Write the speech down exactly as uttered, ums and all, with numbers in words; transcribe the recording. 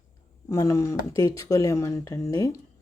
మనం తీర్చుకోలేమంటండి.